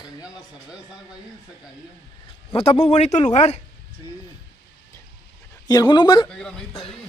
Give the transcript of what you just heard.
Tenían la cerveza, algo ahí, se caían. No, está muy bonito el lugar. Sí. ¿Y algún número? Granito ahí.